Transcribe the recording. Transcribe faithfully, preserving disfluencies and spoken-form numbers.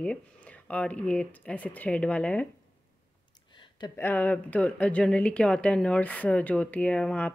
ये और ये ऐसे थ्रेड वाला है। तो तो जनरली क्या होता है, नर्स जो होती है वहाँ।